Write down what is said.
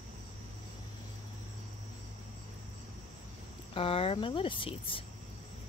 Are my lettuce seeds.